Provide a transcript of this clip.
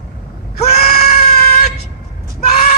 Quick!